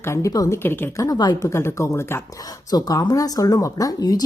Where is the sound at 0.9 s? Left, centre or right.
Left.